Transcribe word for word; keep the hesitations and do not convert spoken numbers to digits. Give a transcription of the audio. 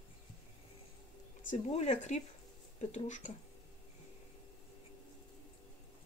Цибуля, кріп, петрушка.